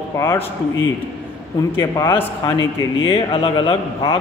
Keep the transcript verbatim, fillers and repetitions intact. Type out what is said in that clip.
Parts to eat. उनके पास खाने के लिए अलग अलग भाग।